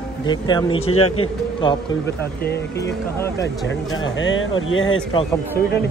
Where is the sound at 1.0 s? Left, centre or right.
Left.